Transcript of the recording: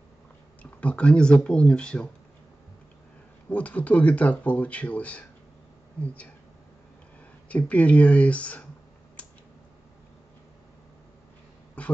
Пока не заполню все. Вот в итоге так получилось. Видите? Теперь я из